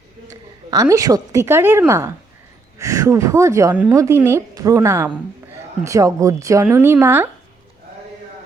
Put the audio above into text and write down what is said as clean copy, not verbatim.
আমি সত্যিকারের মা। শুভ জন্মদিনে প্রণাম জগজ্জননী মা।